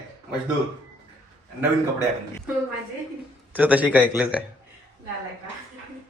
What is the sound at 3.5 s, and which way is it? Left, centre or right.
Speech, centre.